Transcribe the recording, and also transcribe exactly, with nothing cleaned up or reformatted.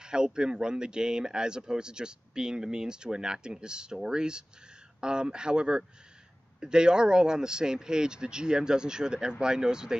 Help him run the game as opposed to just being the means to enacting his stories. Um, however, they are all on the same page. The G M does ensure that everybody knows what they